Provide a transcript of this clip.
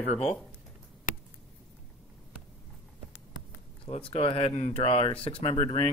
Favorable. So let's go ahead and draw our six-membered ring.